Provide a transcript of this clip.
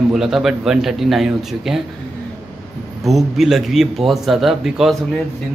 बोला था, बट 1:39 हो चुके हैं। भूख भी लग रही है बहुत ज़्यादा, because हमने दिन।